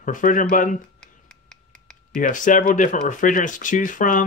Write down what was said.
Refrigerant button. You have several different refrigerants to choose from.